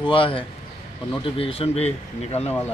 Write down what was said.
हुआ है और नोटिफिकेशन भी निकालने वाला।